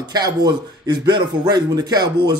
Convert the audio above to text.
The Cowboys is better for ratings when the Cowboys.